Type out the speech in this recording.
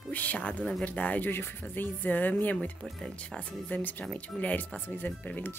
Puxado, na verdade. Hoje eu fui fazer exame, é muito importante. Façam exames, principalmente mulheres, façam exame preventivo.